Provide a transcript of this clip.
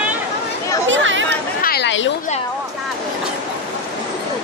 ถ่ายหลายรูปแล้วอะ